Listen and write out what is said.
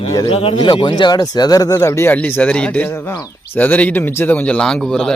இல்லை, கொஞ்சம் காடை செதறதை அப்படியே அள்ளி செதறிக்கிட்டு மிச்சத்தை கொஞ்சம் லாங்கு போகிறத.